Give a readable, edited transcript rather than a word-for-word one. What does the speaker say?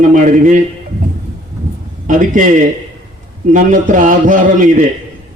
ಮಾಡಿದ್ವಿ. ಅದಕ್ಕೆ ನನ್ನ ಹತ್ರ ಆಧಾರನೂ ಇದೆ.